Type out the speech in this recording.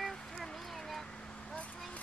For me and a little swing.